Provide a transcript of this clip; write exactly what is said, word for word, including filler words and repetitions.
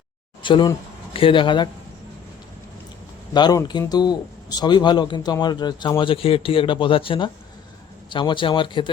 চলুন খেয়ে দেখা যাক। দারুণ, কিন্তু সবই ভালো, কিন্তু আমার চামচে খেয়ে ঠিক একটা বোঝাচ্ছে না। চামচে আমার খেতে।